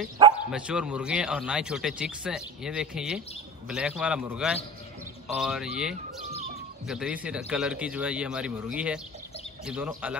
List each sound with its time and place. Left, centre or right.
0.5 s speech: centre